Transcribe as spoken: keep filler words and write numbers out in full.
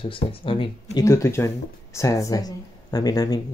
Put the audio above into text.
Sukses. Amin. Itu tujuan saya, guys. Amin, amin.